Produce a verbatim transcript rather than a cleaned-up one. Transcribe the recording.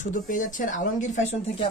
শুধু পেয়ে যাচ্ছেন আলমগীর ফ্যাশন থেকে।